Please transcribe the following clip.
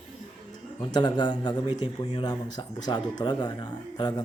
Kung talagang gagamitin po niyo lamang sa abusado talaga na talagang.